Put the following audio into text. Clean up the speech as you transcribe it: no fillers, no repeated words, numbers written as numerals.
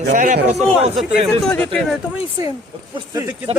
Зараз протокол затримання. То дитина, то мій син.